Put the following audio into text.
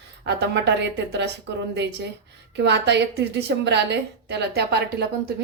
आता मटार येते तर असे करून द्यायचे, किंवा आता 31 डिसेंबर आले त्याला त्या पार्टीला पण तुम्ही.